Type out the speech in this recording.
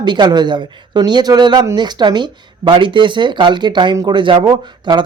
বিকাল হয়ে যাবে। তো নিয়ে চলে এলাম। নেক্সট আমি বাড়িতে এসে কালকে টাইম করে যাব। তাড়াতাড়ি।